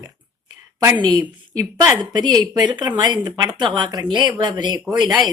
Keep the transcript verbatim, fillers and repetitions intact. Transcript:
பண்ணி இப்போ அது பெரிய, இப்போ இருக்கிற மாதிரி இந்த படத்தில் பார்க்குறீங்களே, இவ்வளோ பெரிய கோயிலாக.